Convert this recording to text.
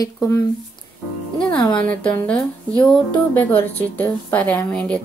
ഇന്ന് ഞാൻ വന്നിട്ടുണ്ട് യൂട്യൂബെ കുറിച്ചിട്ട് പറയാൻ വേണ്ടി.